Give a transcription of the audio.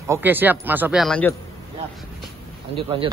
Oke, siap Mas Sopian, lanjut. Ya. Lanjut, lanjut.